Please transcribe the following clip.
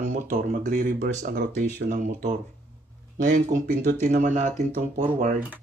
Motor, magre-reverse ang rotation ng motor. Ngayon, kung pindutin naman natin tong forward,